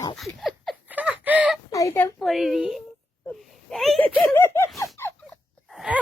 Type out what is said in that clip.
আমি তো পড়িনি।